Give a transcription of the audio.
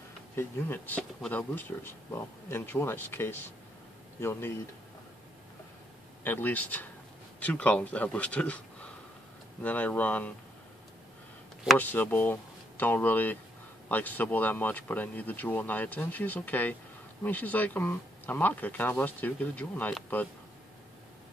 Get units without boosters. Well, in Jewel Knight's case, you'll need at least 2 columns to have boosters. And then I run 4 Sybil. Don't really like Sybil that much, but I need the Jewel Knight, and she's okay. I mean, she's like a Maka, counterblast 2, get a Jewel Knight, but